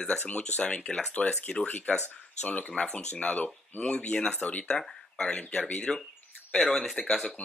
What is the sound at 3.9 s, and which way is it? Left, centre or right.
Speech, left.